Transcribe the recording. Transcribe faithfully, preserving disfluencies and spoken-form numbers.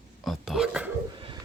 Отак.